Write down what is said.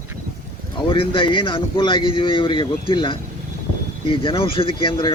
ಅವರಿಂದ ಏನು ಅನುಕೂಲ ಆಗಿದೆಯೋ ಇವರಿಗೆ ಗೊತ್ತಿಲ್ಲ. ಈ ಜನೌಷಧಿ ಕೇಂದ್ರಗಳ.